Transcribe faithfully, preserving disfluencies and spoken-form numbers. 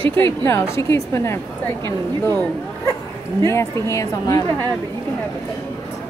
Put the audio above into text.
She keeps, no, she keeps putting her freaking little nasty hands on my. You can have it. You can have it.